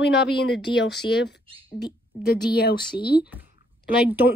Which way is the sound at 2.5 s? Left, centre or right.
Left.